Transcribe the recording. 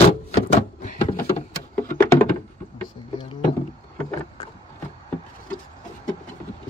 Vamos a sellarla.